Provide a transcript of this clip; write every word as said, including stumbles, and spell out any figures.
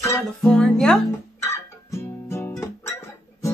California.